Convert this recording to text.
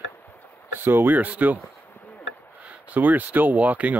So we are still walking.